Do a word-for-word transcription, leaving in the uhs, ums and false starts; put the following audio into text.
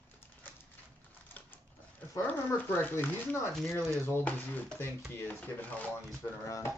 If I remember correctly, he's not nearly as old as you would think he is, given how long he's been around.